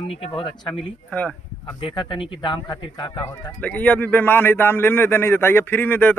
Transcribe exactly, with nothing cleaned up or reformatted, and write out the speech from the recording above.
हमनी के बहुत अच्छा मिली। हाँ। अब देखा तनी कि दाम खातिर का का होता है। लेकिन ये आदमी बेईमान है, दाम लेने दे नहीं देता, ये फ्री में देता।